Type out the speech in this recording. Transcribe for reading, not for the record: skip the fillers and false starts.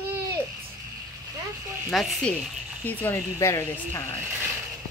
Let's see. He's going to do better this time.